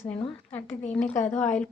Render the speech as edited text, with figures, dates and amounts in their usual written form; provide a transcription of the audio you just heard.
నేను. అంటే దీన్ని కాదు, ఆయిల్.